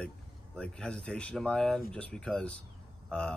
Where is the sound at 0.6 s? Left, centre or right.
Centre.